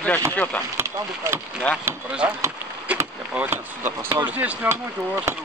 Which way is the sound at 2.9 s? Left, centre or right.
Centre.